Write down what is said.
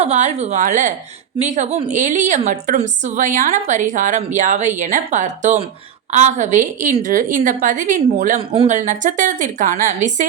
வாழ்வு வாழ மிகவும் எளிய மற்றும் சுவையான பரிகாரம் யாவை என பார்த்தோம். ஆகவே இன்று இந்த பதிவின் மூலம் உங்கள் நட்சத்திரத்திற்கான விசேஷ.